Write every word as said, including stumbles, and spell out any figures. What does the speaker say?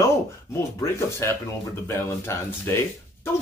Most breakups happen over the Valentine's Day. Those